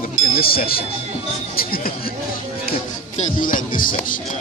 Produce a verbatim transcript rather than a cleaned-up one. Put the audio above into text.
In this session. Can't, can't do that in this session.